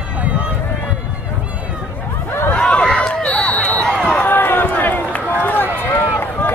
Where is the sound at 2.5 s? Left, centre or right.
Centre.